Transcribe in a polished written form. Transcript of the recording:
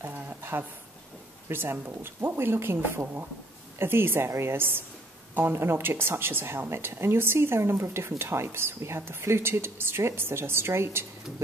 have resembled. What we're looking for are these areas on an object such as a helmet, and you'll see there are a number of different types. We have the fluted strips that are straight,